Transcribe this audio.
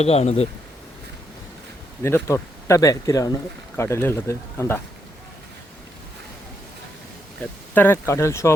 ആണിത്. ഇതിന്റെ തൊട്ട ബാക്കിലാണ് കടലുള്ളത്. കണ്ട എത്ര കടൽ.